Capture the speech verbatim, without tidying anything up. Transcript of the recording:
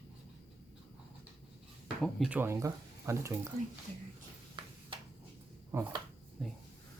어? 이쪽 아닌가? 반대쪽인가? 네, 제가 어, 네.